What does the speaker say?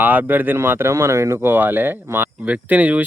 ఆ అభ్యర్థిని మాత్రమే మనం ఎన్నుకోవాలి. మా వ్యక్తిని చూసి.